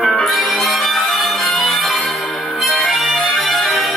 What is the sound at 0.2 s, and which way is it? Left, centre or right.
Music, centre.